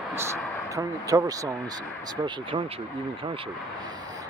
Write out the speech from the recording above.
Cover songs, especially country, even country.